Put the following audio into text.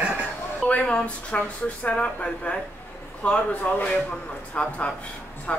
The way Mom's trunks were set up by the bed, Claude was all the way up on the top, top, top.